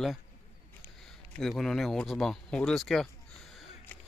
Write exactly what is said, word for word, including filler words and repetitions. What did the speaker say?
ये देखो उन्होंने हॉर्स हॉर्स क्या।